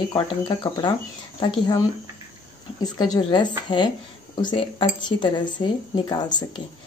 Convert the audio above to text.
Cotton का कपड़ा, ताकि हम इसका जो रस है उसे अच्छी तरह से निकाल सकें।